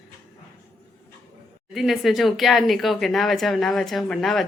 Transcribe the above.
દિનેશને જો હું ક્યારની કહું કે નાવા જાવ, નાવા જાવ, પણ નાવા.